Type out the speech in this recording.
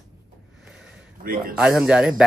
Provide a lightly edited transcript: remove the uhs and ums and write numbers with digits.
आज हम जा रहे हैं।